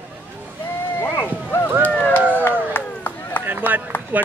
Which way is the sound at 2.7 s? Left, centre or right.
Left.